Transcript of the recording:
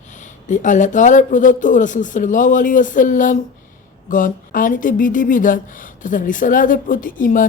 তাই আল্লাহ তাআলার প্রদত্ত ও রাসূল সাল্লাল্লাহু আলাইহি ওয়াসাল্লাম গণ আনিত বিধিবিধান তথা রিসালাতের প্রতি ঈমান।